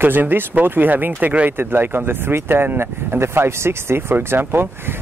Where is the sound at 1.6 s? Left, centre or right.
Right.